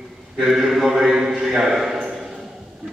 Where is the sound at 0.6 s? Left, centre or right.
Centre.